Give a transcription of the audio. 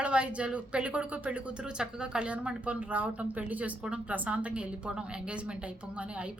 వాయిద్యాలు, పెళ్లి కొడుకు పెళ్లి కూతురు చక్కగా కళ్యాణ మండపం రావటం, పెళ్లి చేసుకోవడం, ప్రశాంతంగా వెళ్ళిపోవడం, ఎంగేజ్మెంట్ అయిపోగానే.